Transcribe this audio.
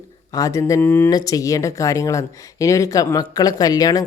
ആദ്യം തന്നെ ചെയ്യേണ്ട കാര്യങ്ങളാണ്. ഇനി ഒരു മക്കളെ കല്യാണം.